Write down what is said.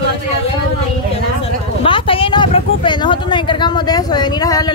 Basta, ya no se preocupe, nosotros nos encargamos de eso, de venir a darle.